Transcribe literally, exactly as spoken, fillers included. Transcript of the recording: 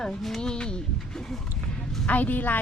นี่ ไอ ดี ไลน์.